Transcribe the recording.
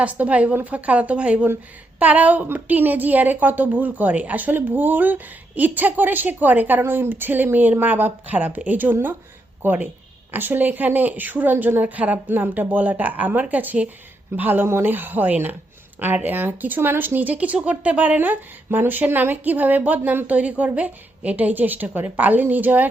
স্বাস্থ্য ভাই বোন, খালাতো ভাই বোন, তারাও টিনেজ ইয়ারে কত ভুল করে। আসলে ভুল ইচ্ছা করে সে করে, কারণ ওই ছেলে মেয়ের মা বাপ খারাপ, এই জন্য করে। আসলে এখানে সুরঞ্জনার খারাপ নামটা বলাটা আমার কাছে ভালো মনে হয় না। আর কিছু মানুষ নিজে কিছু করতে পারে না, মানুষের নামে কিভাবে বদনাম তৈরি করবে এটাই চেষ্টা করে। পারলে নিজেও।